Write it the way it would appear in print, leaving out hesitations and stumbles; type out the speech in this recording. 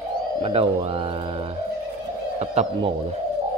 Bắt đầu tập mổ rồi.